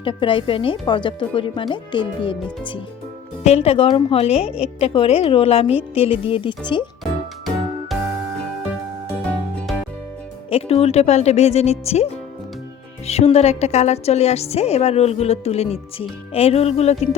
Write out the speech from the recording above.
একটা ফ্রাই প্যানে পর্যাপ্ত পরিমাণে তেল দিয়ে নিচ্ছি। তেলটা গরম হলে একটা করে রোল আমি তেলে দিয়ে দিচ্ছি। একটু উল্টে পাল্টে ভেজে নিচ্ছি। সুন্দর একটা কালার চলে আসছে। এবার রোলগুলো তুলে নিচ্ছি। এই রোলগুলো কিন্তু